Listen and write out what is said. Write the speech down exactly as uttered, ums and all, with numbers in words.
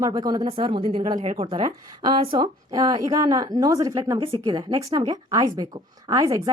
ಮಾಡಬೇಕು ಅನ್ನೋದನ್ನ ಸರ್ ಮುಂದಿನ ದಿನಗಳಲ್ಲಿ ಹೇಳ್ಕೊಡ್ತಾರೆ. ಸೊ ಈಗ ನೋಸ್ ರಿಫ್ಲೆಕ್ಟ್ ನಮಗೆ ಸಿಕ್ಕಿದೆ. ನೆಕ್ಸ್ಟ್ ನಮಗೆ ಐಸ್ ಬೇಕು. Ice exact.